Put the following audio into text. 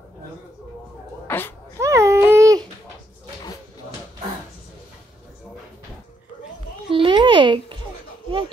Hi. Look. Yeah.